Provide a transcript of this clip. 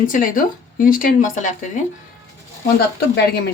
ಮೆಣಸಿನ ಇದು ಇನ್ಸ್ಟೆಂಟ್ ಮಸಾಲೆ ಹಾಕ್ತಾಯಿದ್ದೀನಿ. ಒಂದು 10 ಬ್ಯಾಡಗಿ.